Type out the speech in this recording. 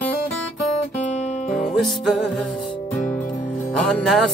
Whispers are now.